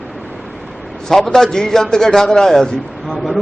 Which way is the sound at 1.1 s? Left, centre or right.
Centre.